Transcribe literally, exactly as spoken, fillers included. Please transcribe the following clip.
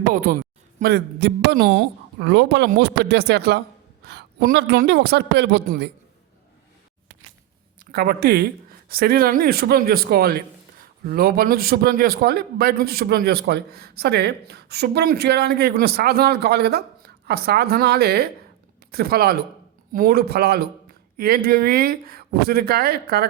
అవుతుంది. మరి దిబ్బను లోపల మూసి పెట్టేస్తే ఎట్లా? ఉన్నట్లుండి ఒకసారి పేలిపోతుంది. కాబట్టి శరీరాన్ని శుభ్రం చేసుకోవాలి. లోపల నుంచి శుభ్రం చేసుకోవాలి, బయట నుంచి శుభ్రం చేసుకోవాలి. సరే, శుభ్రం చేయడానికి కొన్ని సాధనాలు కావాలి కదా. ఆ సాధనాలే త్రిఫలాలు, మూడు ఫలాలు. ఏంటివి? ఉసిరికాయ, కర.